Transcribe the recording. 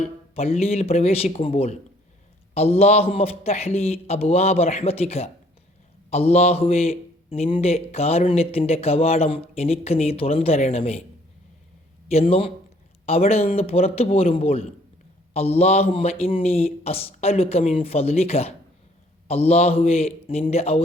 പള്ളിയിൽ പ്രവേശിക്കുമ്പോൾ അല്ലാഹുമ്മ ഫ്തഹ്ലി അബ്വാബ റഹ്മതിക, അള്ളാഹുവേ നിന്റെ കാരുണ്യത്തിന്റെ കവാടം എനിക്ക് നീ തുറന്നു തരണമേ എന്നും, അവിടെ നിന്ന് പുറത്തു പോരുമ്പോൾ അല്ലാഹുമ്മ ഇന്നി അസ്അലുക മിൻ ഫദ്ലിക, അള്ളാഹുവേ നിന്റെ